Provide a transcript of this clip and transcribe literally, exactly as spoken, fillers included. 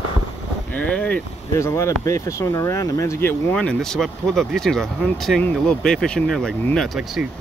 All right, there's a lot of bayfish swimming around. I managed to get one, and this is what I pulled up. These things are hunting the little bayfish in there like nuts. I can see.